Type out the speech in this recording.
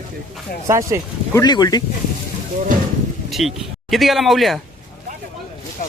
600. कुठली गोल्टी? ठीक. किती गेला माऊल्या?